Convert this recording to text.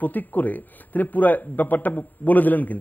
প্রতীক করে তিনি পুরো ব্যাপারটা বলে দিলেন। কিন্তু।